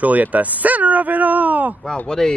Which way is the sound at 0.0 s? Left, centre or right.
Right.